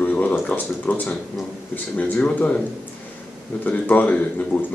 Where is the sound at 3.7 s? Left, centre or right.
Left.